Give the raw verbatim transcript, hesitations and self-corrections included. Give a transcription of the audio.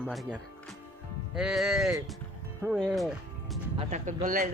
મારે ક્યાંક. એ. હું એ? આ તક બોલે.